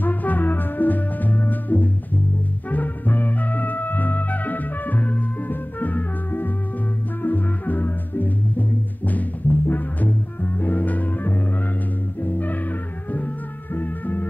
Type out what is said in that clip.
(no speech)